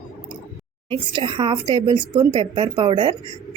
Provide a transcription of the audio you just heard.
Next half tablespoon pepper powder.